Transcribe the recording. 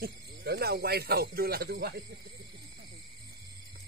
Đến đâu ông quay đầu tôi là tôi quay.